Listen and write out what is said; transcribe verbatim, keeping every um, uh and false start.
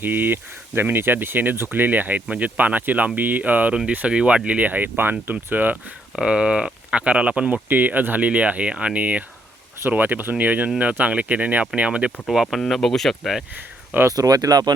ही जमिनीच्या दिशेने झुकलेली आहेत, म्हणजे पानाची लांबी, अ, रुंदी सगळी वाढलेली आहे. पान तुमचं अ, आकाराला पण मोठी झालेली आहे आणि सुरुवातीपासून नियोजन चांगले केल्याने आपण यामध्ये फुटवा पण बघू शकताय. अ, सुरुवातीला आपण.